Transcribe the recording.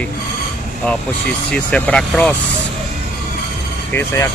Posisi zebra cross. Oke, saya.